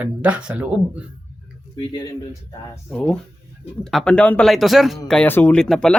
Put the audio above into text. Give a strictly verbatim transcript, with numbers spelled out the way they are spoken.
Ganda sa loob. Pwede rin doon sa taas. Oo. Up and down pala ito, sir. Kaya sulit na pala.